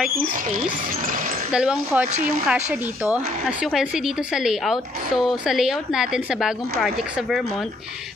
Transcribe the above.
Parking space. Dalawang kotse yung kasya dito. As you can see dito sa layout. So, sa layout natin sa bagong project sa Vermont,